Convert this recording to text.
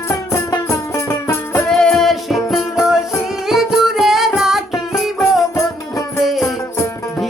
ওরে স্মৃতির সিঁদুরে রাখিব বন্ধুরে।